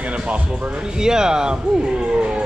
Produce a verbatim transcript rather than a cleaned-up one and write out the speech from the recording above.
An Impossible Burger? Yeah. Ooh.